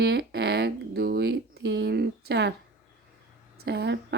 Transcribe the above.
1 2 3 4 4।